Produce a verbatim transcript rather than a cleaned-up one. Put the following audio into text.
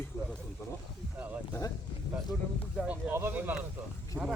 হ্যাঁ। অভাবী মানুষ তো।